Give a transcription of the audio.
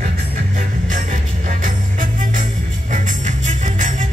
(no speech)